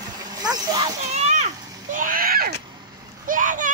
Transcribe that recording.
Bác kia kìa. Kia. Kia kìa.